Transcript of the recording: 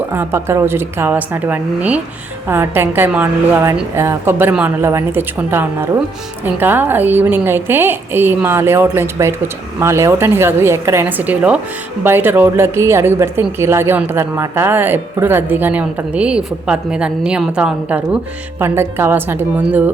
పక్క రోజుకి కావాల్సినటువన్నీ టెంకాయ మానులు అవన్నీ, కొబ్బరి మానులు అవన్నీ తెచ్చుకుంటా ఉన్నారు. ఇంకా ఈవినింగ్ అయితే ఈ మా లేఅవుట్లో నుంచి బయటకు వచ్చి, మా లేఅవుట్ అని కాదు ఎక్కడైనా సిటీలో బయట రోడ్లకి అడుగు పెడితే ఇంక ఇలాగే ఉంటుంది అనమాట. ఎప్పుడు రద్దీగానే ఉంటుంది. ఈ ఫుట్పాత్ మీద అన్నీ అమ్ముతూ ఉంటారు. పండగకి కావాల్సినవి ముందు.